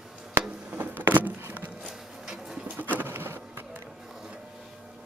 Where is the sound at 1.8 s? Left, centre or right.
Centre.